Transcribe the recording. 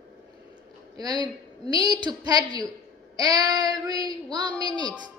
You want me to pet you every 1 minute?